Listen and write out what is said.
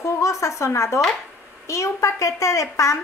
Jugo sazonador y un paquete de pan.